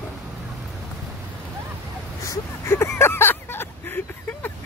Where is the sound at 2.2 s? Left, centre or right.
Left.